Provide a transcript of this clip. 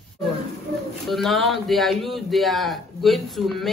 So now they are going to make.